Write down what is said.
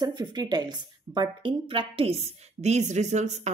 And 50 tiles. But in practice, these results are